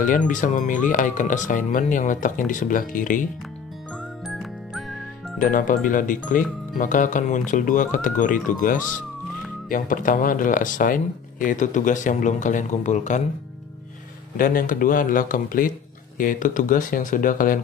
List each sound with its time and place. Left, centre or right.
0.3 s speech: left
4.3 s music: centre
5.4 s speech: left
14.3 s speech: left